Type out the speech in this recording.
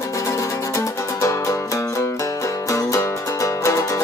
(no speech)